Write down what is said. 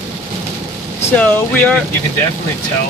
So we are. You can definitely tell.